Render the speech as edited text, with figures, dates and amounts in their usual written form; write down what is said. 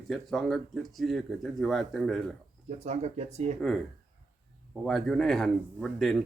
72กับ74ก็จักสิว่าจังได๋ล่ะ 72กับ74 เออเพราะว่าอยู่ในหันมันเด่น